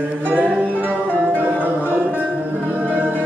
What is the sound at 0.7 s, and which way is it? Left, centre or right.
Music, right.